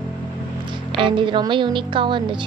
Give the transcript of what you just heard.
And இது ரொம்ப யூனிக்காகவும் இருந்துச்சு.